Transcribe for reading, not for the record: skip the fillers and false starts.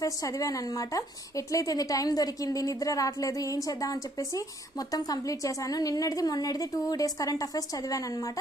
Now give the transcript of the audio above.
చదివాను అనమాట. ఎట్లయితే టైం దొరికింది, నిద్ర రావట్లేదు, ఏం చేద్దామని చెప్పేసి మొత్తం కంప్లీట్ చేశాను. నిన్నటిది మొన్నటిది 2 days current affairs చదివాను అనమాట.